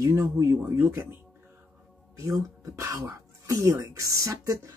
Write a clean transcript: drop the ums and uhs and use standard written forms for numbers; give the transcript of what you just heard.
You know who you are. You look at me. Feel the power. Feel it. Accept it.